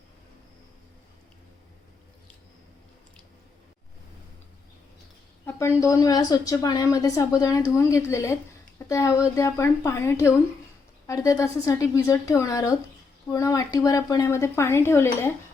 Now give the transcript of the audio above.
आपण 2 वेळा स्वच्छ पाण्यामध्ये साबुदाणे धुवून घेतलेले आहेत. आता ह्यामध्ये आपण पाणी ठेवून अर्ध्या तासासाठी भिजत ठेवणार आहोत. पूर्ण वाटीभर आपण यामध्ये पाणी ठेवलेलं आहे.